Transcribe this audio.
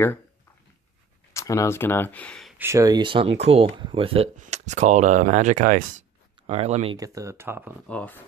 And I was gonna show you something cool with it. It's called Magic Ice. Alright, let me get the top off.